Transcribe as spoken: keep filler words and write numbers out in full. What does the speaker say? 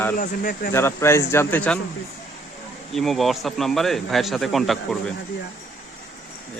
যারা প্রাইস জানতে চান, ইমো বা হোয়াটসঅ্যাপ নাম্বারে ভাইয়ের সাথে কন্ট্যাক্ট করবেন।